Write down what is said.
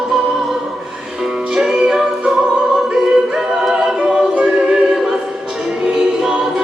Чи я тобі не молилась, чи я